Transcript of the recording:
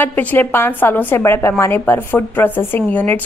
पिछले 5 सालों से बड़े पैमाने पर food processing units.